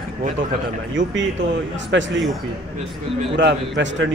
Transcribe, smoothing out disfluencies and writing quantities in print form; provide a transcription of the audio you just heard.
वो तो ख़त्म है। यूपी तो स्पेशली यूपी, पूरा वेस्टर्न।